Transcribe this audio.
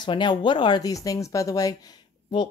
Now, what are these things, by the way? Well,